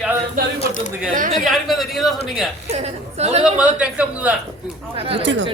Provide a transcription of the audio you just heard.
அதை வந்து அறிமுகப்படுத்துறதுக்கு இது யாருமே நீங்க தான் சொன்னீங்க. முதல்ல முதல் thanks உங்களுக்கு தான்.